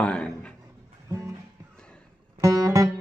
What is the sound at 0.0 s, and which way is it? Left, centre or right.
Speech, centre.